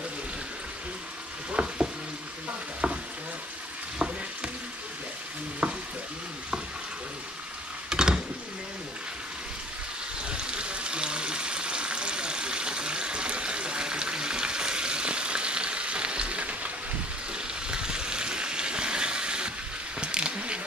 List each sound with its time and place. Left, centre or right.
1.5 s stir: right
4.0 s stir: right
5.6 s stir: right
7.9 s a sound: centre
10.3 s water: right
17.3 s a sound: right